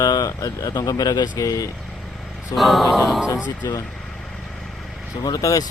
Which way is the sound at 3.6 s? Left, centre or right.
Left.